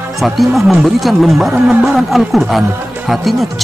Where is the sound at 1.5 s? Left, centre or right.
Centre.